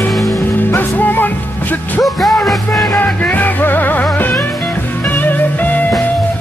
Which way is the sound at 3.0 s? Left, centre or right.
Left.